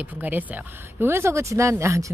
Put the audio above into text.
분갈이 했어요. 요 녀석은 지난